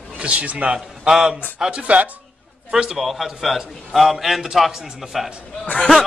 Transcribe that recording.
Because she's not. How to fat. First of all, how to fat. And the toxins in the fat.